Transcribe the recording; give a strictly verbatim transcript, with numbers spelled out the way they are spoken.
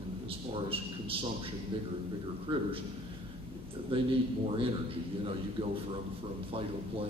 As far as consumption, bigger and bigger critters, they need more energy. You know, you go from, from phytoplankton.